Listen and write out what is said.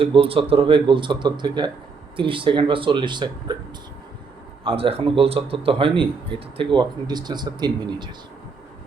গোল চত্বর হবে, গোল চত্বর থেকে 30 সেকেন্ড বা 40 সেকেন্ড। আর এখনও গোল চত্বর তো হয়নি, এটা থেকে ওয়াকিং ডিস্টেন্স 3 মিনিটের।